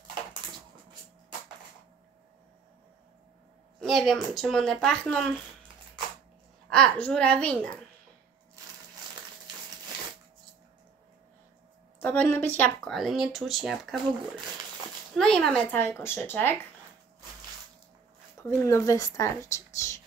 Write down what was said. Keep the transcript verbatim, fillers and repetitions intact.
Nie wiem, czym one pachną. A, żurawina. To powinno być jabłko, ale nie czuć jabłka w ogóle. No i mamy cały koszyczek. Powinno wystarczyć.